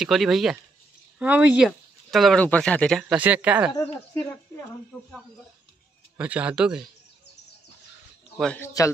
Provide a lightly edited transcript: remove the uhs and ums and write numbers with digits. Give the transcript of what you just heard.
टिकोली भैया। हाँ भैया। चलो बड़े ऊपर से आते जा, रस्सी रख क्या रहा? अरे रस्सी रख के हम तो क्या होगा। अच्छा, हाथ दोगे? वह चल।